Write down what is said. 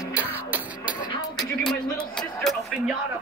How? How could you give my little sister a piñata?